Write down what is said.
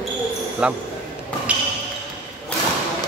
5.